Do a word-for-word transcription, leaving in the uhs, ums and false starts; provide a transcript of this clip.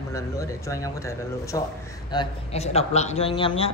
Một lần nữa để cho anh em có thể là lựa chọn. Đây, em sẽ đọc lại cho anh em nhé.